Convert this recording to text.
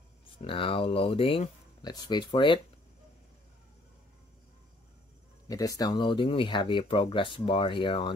It's now loading. Let's wait for it. It is downloading. We have a progress bar here on